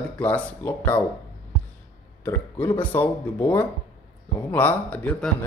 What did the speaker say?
De classe local. Tranquilo, pessoal? De boa? Então vamos lá, adiantando, né?